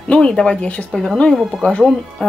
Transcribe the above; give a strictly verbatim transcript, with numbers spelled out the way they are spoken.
Ну и давайте я сейчас поверну его, покажу.